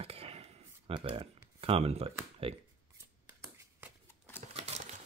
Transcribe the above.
Not bad. Common, but hey.